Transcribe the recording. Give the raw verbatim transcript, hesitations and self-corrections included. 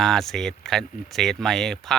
เศษเศษไม้ผ้า